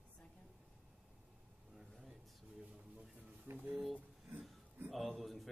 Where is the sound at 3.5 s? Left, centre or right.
Right.